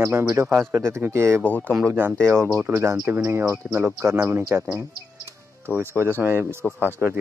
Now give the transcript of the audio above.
यहाँ पे मैं वीडियो फास्ट कर देता क्योंकि बहुत कम लोग जानते हैं और बहुत लोग जानते भी नहीं और कितना लोग करना भी नहीं चाहते हैं, तो इस वजह से मैं इसको फास्ट कर दिया।